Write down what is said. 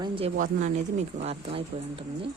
ఏం చేయబోతున్నాను అనేది మీకు అర్థమైపోయి ఉంటుంది.